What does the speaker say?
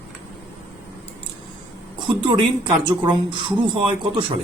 ক্ষুদ্র ঋণ কার্যক্রম শুরু হয় কত সালে?